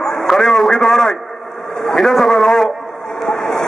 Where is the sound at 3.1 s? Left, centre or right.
Centre.